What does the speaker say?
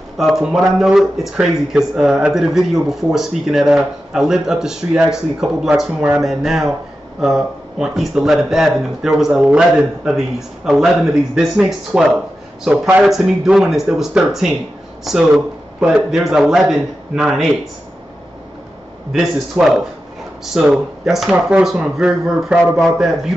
From what I know, it's crazy because I did a video before speaking that I lived up the street, actually a couple blocks from where I'm at now, on East 11th Avenue. There was 11 of these, 11 of these. This makes 12. So prior to me doing this, there was 13. So, but there's 11 9/8s. This is 12. So that's my first one. I'm very, very proud about that.